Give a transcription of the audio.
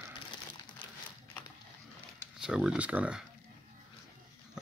So we're just gonna